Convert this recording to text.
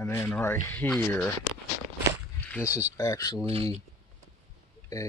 And then right here, this is actually a